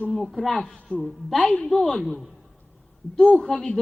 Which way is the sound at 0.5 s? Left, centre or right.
Centre.